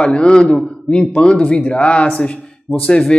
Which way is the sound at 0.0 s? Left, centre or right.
Left.